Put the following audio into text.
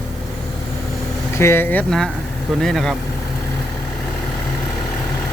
KS นะฮะ ตัวนี้นะครับ